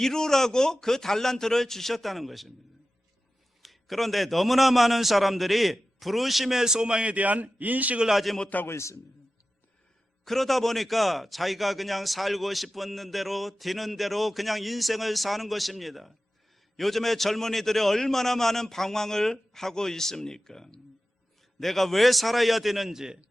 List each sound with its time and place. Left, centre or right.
0.0 s a man's voice: centre
3.6 s speech: centre; by 7.9 s right
8.1 s speech: centre
8.6 s a man's voice: left
10.2 s a man's voice: centre